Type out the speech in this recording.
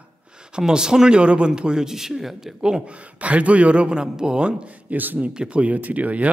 한번 손을 여러 번 보여주셔야 되고 발도 여러 번 한번 예수님께 보여드려야.